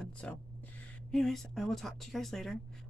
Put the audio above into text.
So anyways, I will talk to you guys later.